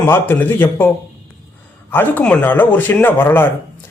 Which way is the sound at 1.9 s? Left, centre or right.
Left.